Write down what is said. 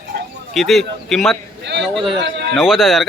किती किंमत? 90,000. 90,000.